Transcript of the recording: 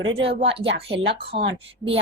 เรื่อยๆว่าอยากเห็นละครเบีย